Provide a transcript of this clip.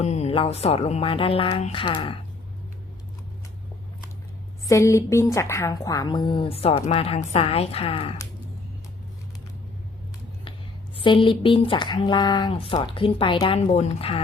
เราสอดลงมาด้านล่างค่ะ เส้นริบบิ้นจากทางขวามือสอดมาทางซ้ายค่ะ เส้นริบบิ้นจากข้างล่างสอดขึ้นไปด้านบนค่ะ